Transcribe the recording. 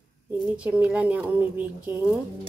Ini cemilan yang Umi bikin.